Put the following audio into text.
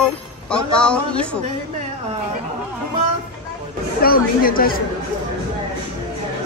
包包、衣服。要明天再说。